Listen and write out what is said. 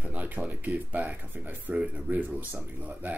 and they kind of give back. I think they threw it in a river or something like that.